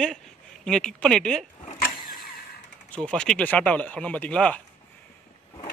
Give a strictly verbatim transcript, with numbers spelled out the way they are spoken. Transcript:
நீங்கள் கிக் பண்ணிவிட்டு, so first கிக்கில் start ஆகலை சொன்னோம் பார்த்தீங்களா.